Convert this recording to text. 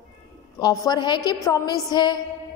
Offer है कि promise है?